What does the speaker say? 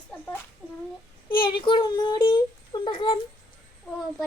അപ്പൊ ഞാൻ എനിക്കൂടെ ഒന്നുകൂടി ഉണ്ടാക്കാൻ. ഓ.